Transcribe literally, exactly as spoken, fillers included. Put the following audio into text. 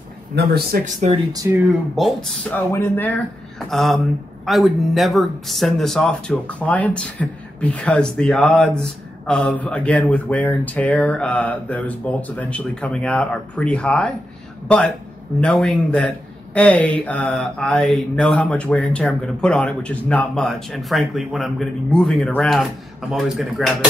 Number six thirty-two bolts uh, went in there. Um, I would never send this off to a client because the odds of, again, with wear and tear, uh, those bolts eventually coming out are pretty high. But knowing that A, uh, I know how much wear and tear I'm gonna put on it, which is not much. And frankly, when I'm gonna be moving it around, I'm always gonna grab it.